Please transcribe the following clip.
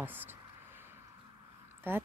That.